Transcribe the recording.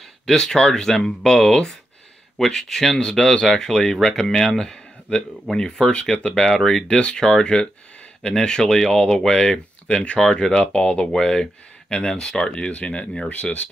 Discharge them both, which Chennes does actually recommend that when you first get the battery, discharge it initially all the way, then charge it up all the way, and then start using it in your system.